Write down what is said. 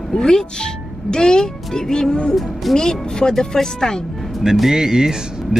Which day did we meet for the first time? The day is the